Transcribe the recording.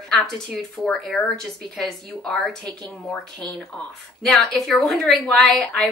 aptitude for error just because you are taking more cane off. Now, if you're wondering why I